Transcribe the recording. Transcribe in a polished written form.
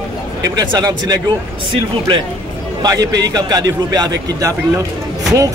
E poutèt sa n ap di nèg yo, silvouplè, pa gen peyi k ap ka devlope avèk kidnaping nan. Fon.